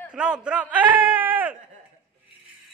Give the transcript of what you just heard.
ខ្នំត្រប់អេ។